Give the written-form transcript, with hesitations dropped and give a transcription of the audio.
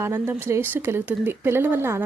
ఆనందం, శ్రేయస్సు కలుగుతుంది. పిల్లల వల్ల ఆనందం.